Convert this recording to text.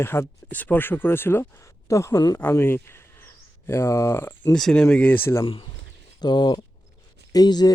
হাত স্পর্শ করেছিল, তখন আমি নিচে নেমে গিয়েছিলাম। তো এই যে।